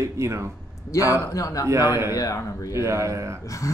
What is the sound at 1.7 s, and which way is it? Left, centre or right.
Speech, right.